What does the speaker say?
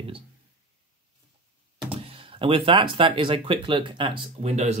And with that, that is a quick look at Windows